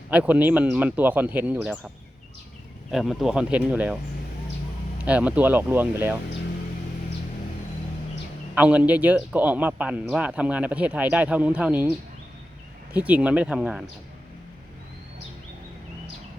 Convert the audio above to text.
ไอ้คนนี้มันตัวคอนเทนต์อยู่แล้วครับ เออ มันตัวคอนเทนต์อยู่แล้ว เออ มันตัวหลอกลวงอยู่แล้ว เอาเงินเยอะๆ ก็ออกมาปั่นว่าทำงานในประเทศไทยได้เท่านู้นเท่านี้ ที่จริงมันไม่ได้ทำงานครับ